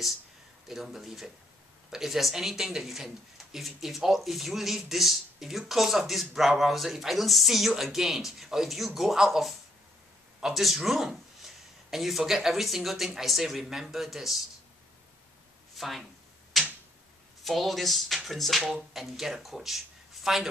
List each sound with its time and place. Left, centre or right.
0.7 s speech: centre
15.7 s a sound: centre
17.4 s speech: centre